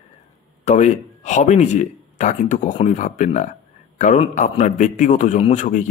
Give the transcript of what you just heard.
তবে হবে নিজে তা কিন্তু কখনোই ভাববেন না, কারণ আপনার ব্যক্তিগত জন্মছকে।